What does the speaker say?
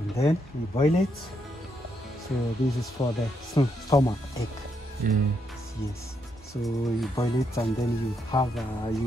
And then you boil it. So this is for the stomach ache. Yes. So you boil it and then you have you.